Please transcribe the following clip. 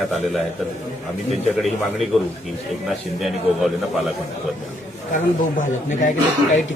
आलेलं आहे. तर आम्ही त्यांच्याकडे ही मागणी करू की एकनाथ शिंदे आणि गोगावलेंना पालकमंत्रीपद द्या. कारण भाऊ, भाजपने काय केलं की काही.